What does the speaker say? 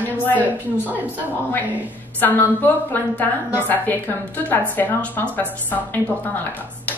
Aime ça. Puis nous aussi, on aime ça voir. Ouais. Puis ça demande pas plein de temps, mais ça fait comme toute la différence, je pense, parce qu'ils se sentent importants dans la classe.